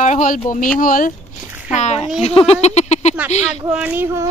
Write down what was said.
হ'ল, বমি হ'ল, হাগনি হ'ল, মাথা ঘূৰণি হ'ল।